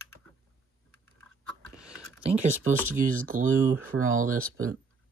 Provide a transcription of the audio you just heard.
I think you're supposed to use glue for all this, but